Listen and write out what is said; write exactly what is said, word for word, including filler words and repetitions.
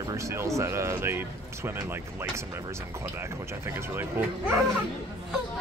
River seals that uh, they swim in like lakes and rivers in Quebec, which I think is really cool.